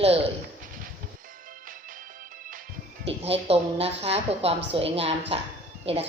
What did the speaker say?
เลย ติดให้ตรงนะคะเพื่อความสวยงามค่ะนี่นะคะ